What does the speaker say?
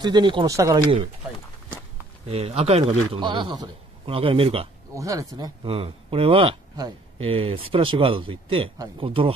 ついでにこの下から見える、赤いのが見えると思うんだけど、この赤いの見えるか。おしゃれですね。うん。これは、スプラッシュガードといって、こう泥。